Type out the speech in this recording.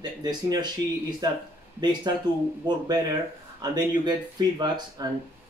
The synergy is that they start to work better, and then you get feedbacks and